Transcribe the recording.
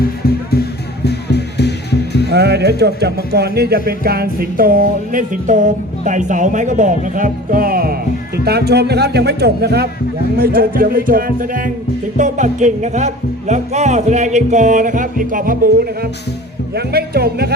เดี๋ยวจบจากมังกรนี่จะเป็นการสิงโตเล่นสิงโตไต่เสาไหมก็บอกนะครับ ก็ติดตามชมนะครับยังไม่จบนะครับ ยังไม่จบยังไม่จบ การแสดงสิงโตปักกิ่งนะครับ แล้วก็แสดงเองกอนะครับเองกอพระบูนะครับ ยังไม่จบนะครับ